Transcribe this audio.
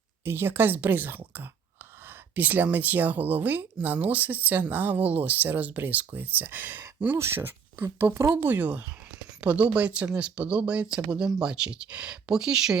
Якась бризгалка. Після миття голови наноситься на волосся, розбризкується. Ну що ж, попробую. Подобається, не сподобається, будемо бачити. Поки що.